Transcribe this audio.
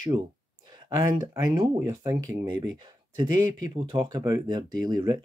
Shul. And I know what you're thinking maybe. Today people talk about their daily rituals.